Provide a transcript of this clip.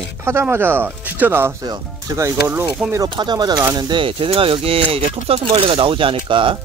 파자마자 진짜 나왔어요. 제가 이걸로 호미로 파자마자 나왔는데 제 생각 여기에 이제 톱사슴벌레가 나오지 않을까.